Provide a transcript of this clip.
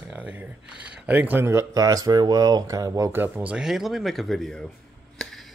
Out of here. I didn't clean the glass very well. Kind of woke up and was like, hey, let me make a video.